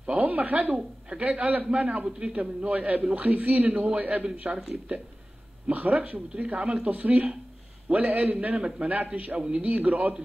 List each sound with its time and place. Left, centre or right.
0.0 s a sound: right
0.7 s a man's voice: right
2.0 s a man's voice: centre
2.7 s a man's voice: right
6.9 s a man's voice: right
8.5 s a man's voice: centre
8.8 s a man's voice: right